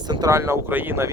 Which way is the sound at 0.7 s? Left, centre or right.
Right.